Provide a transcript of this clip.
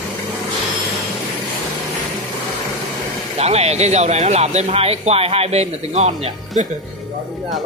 Đáng lẽ cái dầu này nó làm thêm hai cái quai hai bên là thì ngon nhỉ.